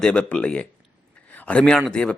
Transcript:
தேவ பிள்ளையே, அருமையான தேவ.